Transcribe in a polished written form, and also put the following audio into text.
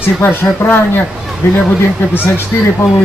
1 травня біля будинку 54 по вулиці.